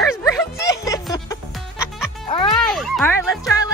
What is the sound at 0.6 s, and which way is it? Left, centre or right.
Music, centre.